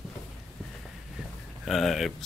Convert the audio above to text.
I